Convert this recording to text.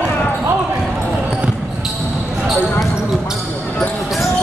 Hey, you know who reminds me of? Daniel.